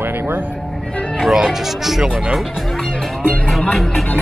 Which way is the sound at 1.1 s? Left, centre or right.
Centre.